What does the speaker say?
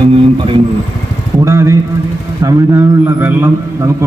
പറയുന്നത്. കൂടാതെ തമിഴ്നാട്ടിലുള്ള വെള്ളം നമുക്ക്.